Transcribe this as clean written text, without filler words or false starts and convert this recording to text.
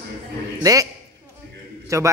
Dek, coba.